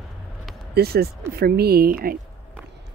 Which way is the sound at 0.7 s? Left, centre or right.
Right.